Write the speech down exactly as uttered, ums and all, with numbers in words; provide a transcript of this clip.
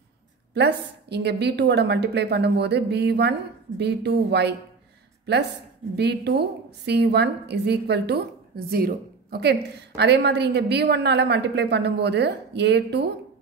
Plus இங்கே B டூவோட multiply பண்ணும்போது B one B two y plus B two C one is equal to zero. Okay, அதே மாதிரி இங்கே பி ஒன்னால் மல்டிப்ளை பண்ணும்போது ஏ டூ.